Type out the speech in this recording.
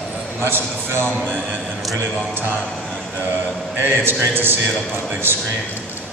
Much of the film in a really long time. And A, it's great to see it up on big screen.